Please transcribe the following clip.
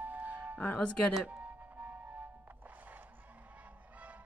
Alright, let's get it.